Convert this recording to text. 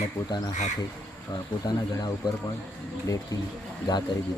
પોતાના હાથે પોતાના ગળા ઉપર પણ બ્લેડથી ઘા કરી દીધો.